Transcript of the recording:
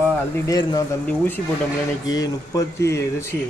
அழுதுகிட்டே இருந்தான் தம்பி. ஊசி போட்டோம்ல இன்னைக்கு 30 ஊசி.